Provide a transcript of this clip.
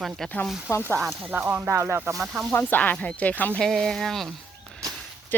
มันก็ทำความสะอาดให้ละอองดาวแล้วก็มาทำความสะอาดให้เจคำแพง เจ